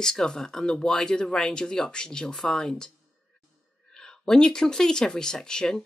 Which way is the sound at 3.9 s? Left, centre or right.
Centre.